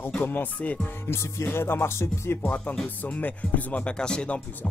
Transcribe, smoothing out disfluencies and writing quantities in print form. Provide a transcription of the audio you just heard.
Où commencer? Il me suffirait d'un marchepied pour atteindre le sommet, plus ou moins bien caché dans plusieurs.